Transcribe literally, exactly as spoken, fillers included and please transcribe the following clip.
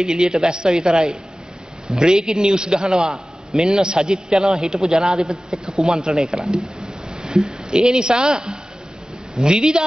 එළියට බැස්ස විතරයි breaking news ගහනවා, මෙන්න සජිත් යනවා හිටපු ජනාධිපතිත් එක්ක කුමන්ත්‍රණය කරන්න. ඒ නිසා විවිධ.